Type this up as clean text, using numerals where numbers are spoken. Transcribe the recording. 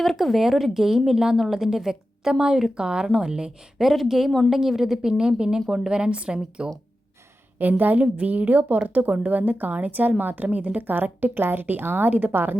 ഇവർക്ക് വേറൊരു ഗെയിം ഇല്ല എന്നുള്ളതിന്റെ വ്യക്തമായൊരു കാരണമല്ലേ? വേറൊരു ഗെയിം ഉണ്ടെങ്കിൽ ഇവരിത് പിന്നെയും പിന്നെയും കൊണ്ടുവരാൻ ശ്രമിക്കുമോ? എന്തായാലും വീഡിയോ പുറത്ത് കൊണ്ടുവന്ന് കാണിച്ചാൽ മാത്രമേ ഇതിന്റെ കറക്റ്റ് ക്ലാരിറ്റി ആരിത് പറഞ്ഞു.